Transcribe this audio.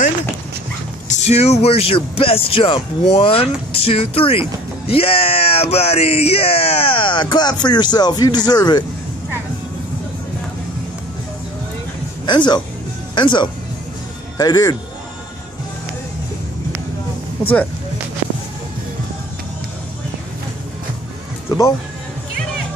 1, 2, where's your best jump? 1, 2, 3. Yeah, buddy, yeah! Clap for yourself, you deserve it. Enzo, Enzo. Hey, dude. What's that? The ball?